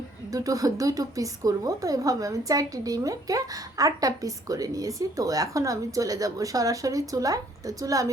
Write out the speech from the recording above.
দুটো পিস করব। তো এভাবে আমি 4টি ডিমকে 8টা পিস করে নিয়েছি। তো এখন আমি চলে যাব সরাসরি চুলায়। তো চুলা আমি